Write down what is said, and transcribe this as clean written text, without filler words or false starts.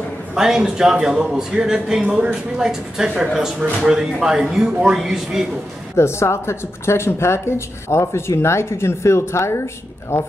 My name is John Villalobos. Here at Ed Payne Motors, we like to protect our customers whether you buy a new or used vehicle. The South Texas Protection Package offers you nitrogen-filled tires,